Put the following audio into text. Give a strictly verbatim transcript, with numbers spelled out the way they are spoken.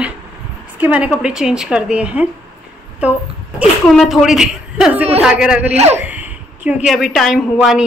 इसके मैंने कपड़े चेंज कर दिए हैं, तो इसको मैं थोड़ी देर से उठा के रख रही हूँ क्योंकि अभी टाइम हुआ नहीं।